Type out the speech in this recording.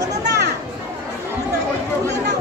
না।